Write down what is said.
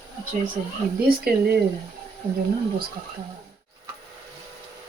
చేసి ఇది తీసుకెళ్ళి కొంచెం నూనె పోసుకొస్తావా?